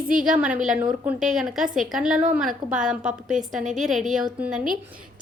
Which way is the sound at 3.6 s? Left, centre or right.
Right.